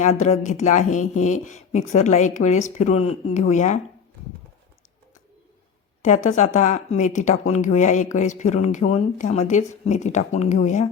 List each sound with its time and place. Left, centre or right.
0.0 s speech: left
6.1 s speech: left